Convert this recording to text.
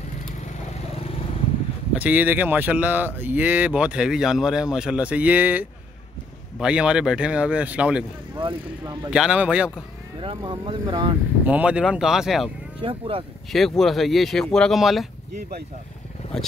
अच्छा ये देखें माशाल्लाह, ये बहुत हैवी जानवर है माशाल्लाह से। ये भाई हमारे बैठे हुए यहाँ पे। अस्सलाम वालेकुम। वालेकुम सलाम भाई। क्या नाम है भाई आपका? मेरा नाम मोहम्मद इमरान। मोहम्मद इमरान, कहाँ से हैं आप? शेखपुरा से। शेखपुरा से। ये शेखपुरा का माल है? जी भाई साहब। अच्छा।